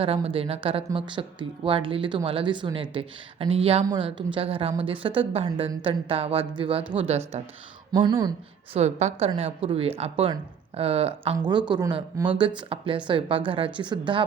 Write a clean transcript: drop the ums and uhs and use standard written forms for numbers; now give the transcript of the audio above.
घरामध्ये नकारात्मक शक्ती वाढलेली तुम्हाला दिसून येते आणि यामुळं तुमच्या घरामध्ये सतत भांडण, तंटा, वादविवाद होत असतात. म्हणून स्वयंपाक करण्यापूर्वी आपण आंघोळ करून मगच आपल्या स्वयंपाकघराची सुद्धा.